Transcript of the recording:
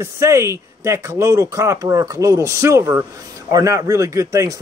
To say that colloidal copper or colloidal silver are not really good things for